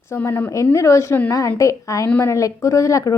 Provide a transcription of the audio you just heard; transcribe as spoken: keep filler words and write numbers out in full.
So మనం ఎన్ని రోజులున్నా, అంటే ఆయన మనల్ని ఎక్కువ రోజులు అక్కడ.